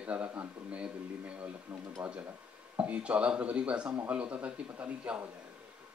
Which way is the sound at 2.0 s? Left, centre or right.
Right.